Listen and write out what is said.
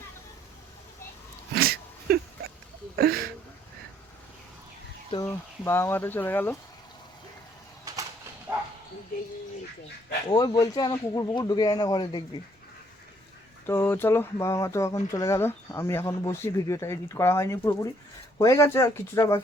তো বাবা মা তো চলে গেল। ওই বলছে না কুকুর ফুকুর ঢুকে যায় না ঘরে, দেখবি। তো চলো, বাবা মা তো এখন চলে গেল, আমি এখন বসি। ভিডিওটা এডিট করা হয়নি পুরোপুরি, হয়ে গেছে আর কিছুটা বাকি।